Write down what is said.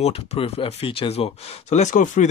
Waterproof feature as well. So let's go through.